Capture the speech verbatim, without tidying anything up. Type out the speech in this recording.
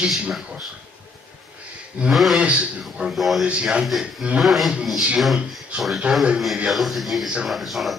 Muchísimas cosas. No es, cuando decía antes, no es misión, sobre todo del mediador, que tiene que ser una persona.